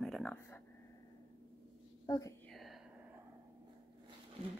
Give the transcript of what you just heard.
It enough. Okay. You